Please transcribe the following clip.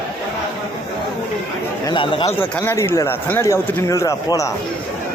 ஏன்னா அந்த காலத்தில் கண்ணாடி இல்லைடா, கண்ணாடி அவுத்துட்டு நில்றா போடா.